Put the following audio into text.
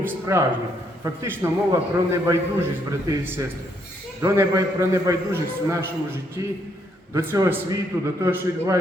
Справжню. Фактично мова про небайдужість, брати і сестри, про небайдужість у нашому житті, до цього світу, до того, що відбувається.